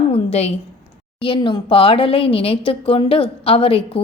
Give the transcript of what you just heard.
உந்தை என்னும் பாடலை நினைத்து கொண்டு அவரை.